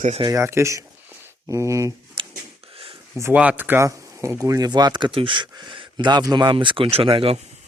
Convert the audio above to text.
Hehe jakieś. Władka. Ogólnie Władka to już dawno mamy skończonego.